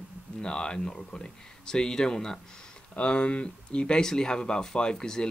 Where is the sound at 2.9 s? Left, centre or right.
Left.